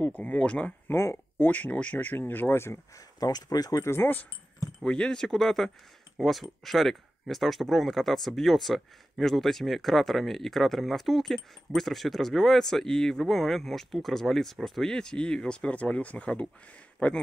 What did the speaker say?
Втулку можно, но очень-очень-очень нежелательно, потому что происходит износ, вы едете куда-то, у вас шарик, вместо того, чтобы ровно кататься, бьется между вот этими кратерами и кратерами на втулке, быстро все это разбивается, и в любой момент может втулка развалиться. Просто вы едете, и велосипед развалился на ходу. Поэтому